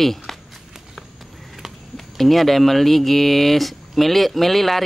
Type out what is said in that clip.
Ini ada Emily guys. Meli lari.